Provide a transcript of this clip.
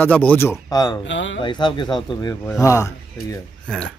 राजा भोज हो। हाँ, भाई साहब के साथ तो फिर हाँ। सही है।